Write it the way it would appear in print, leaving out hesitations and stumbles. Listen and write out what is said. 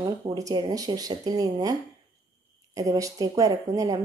കൂടിച്ചേരുന്ന ശീർഷത്തിൽ നിന്ന് എതിർവശത്തേക്ക് വരക്കുന്ന.